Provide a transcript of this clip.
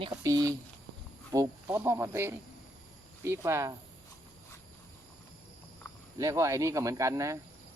นี่ก็ปี ปลูกพร้อมๆกันไปนี่ ปีกว่า แล้วก็ไอ้นี่ก็เหมือนกันนะ